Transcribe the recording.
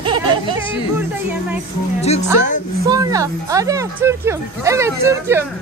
Şey burada yemek yiyor. Türk sen. Sonra. Are Türk'üm. Evet, Türk'üm.